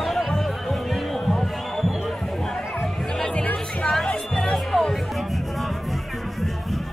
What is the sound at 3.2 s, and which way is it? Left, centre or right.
Music, left.